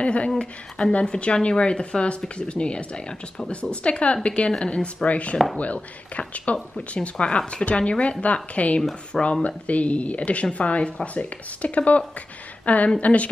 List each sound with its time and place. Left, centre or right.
0.0 s a woman's voice: left